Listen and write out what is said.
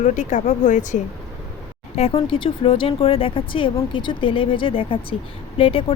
16টি কাবাব হয়েছে। এখন কিছু ফ্রোজেন করে দেখাচ্ছি এবং কিছু তেলে ভেজে দেখাচ্ছি। প্লেটে করে।